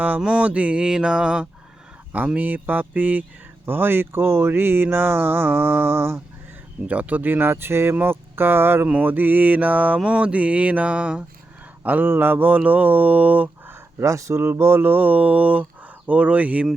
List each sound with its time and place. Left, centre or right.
0.2 s mantra: centre
0.4 s speech: right
0.8 s mantra: centre
2.1 s speech: right
3.7 s a sound: right
6.8 s speech: right
7.2 s a sound: right
9.0 s speech: right
10.0 s speech: right
11.8 s speech: right
14.0 s speech: right
14.3 s speech: right